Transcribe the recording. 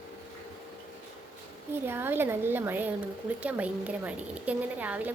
ഈ രാവിലെ നല്ല മഴയായതുകൊണ്ട് കുളിക്കാൻ ഭയങ്കര മടി. എനിക്കങ്ങനെ രാവിലെ.